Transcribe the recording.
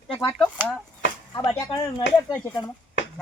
એક વાત કહું, આ બટાકા નડે કઈ ખેતરમાં?